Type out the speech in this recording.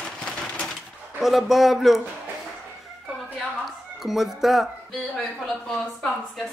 Hola Pablo! Como te llamas? ¿Cómo está? Vi har ju kollat på spanska.